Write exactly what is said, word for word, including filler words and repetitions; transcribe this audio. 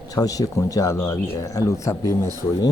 ခြောက် ရှစ်ခွန်ကျသွားပြီ။အဲအဲ့လိုဆက်ပေးမယ်ဆိုရင်။